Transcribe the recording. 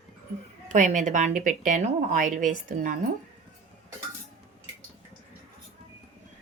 పొయ్యి మీద బాండి పెట్టాను, ఆయిల్ వేస్తున్నాను.